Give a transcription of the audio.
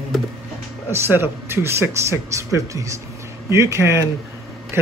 A set of two 6650s. You can